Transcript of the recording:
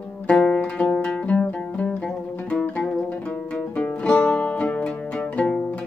(no speech)